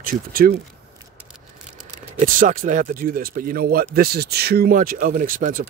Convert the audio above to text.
2 for 2. It sucks that I have to do this, but you know what? This is too much of an expensive